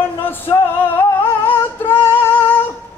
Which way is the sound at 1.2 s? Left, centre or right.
Left.